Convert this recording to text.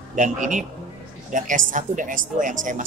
Dan S1 dan S2 yang saya